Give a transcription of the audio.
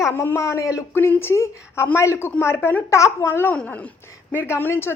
అమ్మమ్మ అనే లుక్ నుంచి అమ్మాయి లుక్కు మారిపోయాను. టాప్ 1లో ఉన్నాను. మీరు గమనించవచ్చు.